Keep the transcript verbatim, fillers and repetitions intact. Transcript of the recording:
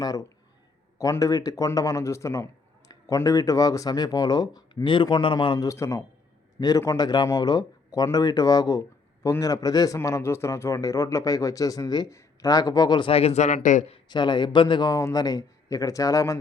కొండవీటి కొండ మనం చూస్తున్నాం. కొండవీటి వాగు సమీపంలో నీరుకొండను మనం చూస్తున్నాం. నీరుకొండ గ్రామంలో కొండవీటి వాగు పొంగిన ప్రదేశం మనం చూస్తున్నాం. చూడండి, రోడ్లపైకి వచ్చేసింది. రాకపోకలు సాగించాలంటే చాలా ఇబ్బందిగా ఉందని ఇక్కడ చాలామంది.